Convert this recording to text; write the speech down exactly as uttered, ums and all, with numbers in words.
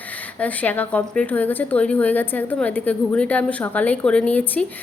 সেকা কমপ্লিট হয়ে গেছে, তৈরি হয়ে গেছে একদম। এদিকে ঘুগনিটা আমি সকালেই করে নিয়েছি।